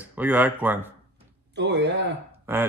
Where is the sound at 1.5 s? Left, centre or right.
Right.